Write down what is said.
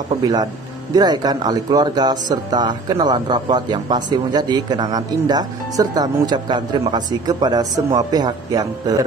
Apabila diraikan ahli keluarga serta kenalan rapat yang pasti menjadi kenangan indah serta mengucapkan terima kasih kepada semua pihak yang